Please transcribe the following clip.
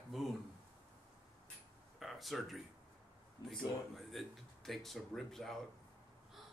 Moon surgery. They go, they take some ribs out.